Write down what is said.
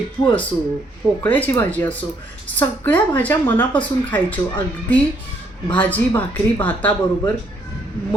शेपू असो, पोकळ्याची भाजी असो, सगळ्या भाज्या मनापासून खायचो. अगदी भाजी भाकरी भाताबरोबर.